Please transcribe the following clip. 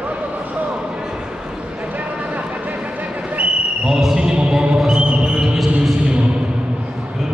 Балл синему, балл красному. Первый низкую синему.